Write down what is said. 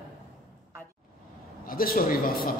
Adesso arriva Fabio.